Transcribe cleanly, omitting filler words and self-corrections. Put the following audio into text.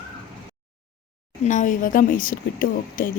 ನಾವು ಇವಾಗ ಮೈಸೂರು ಬಿಟ್ಟು ಹೋಗ್ತಾ ಇದ್ದೀವಿ.